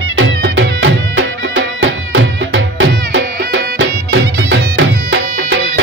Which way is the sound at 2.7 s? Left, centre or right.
Right.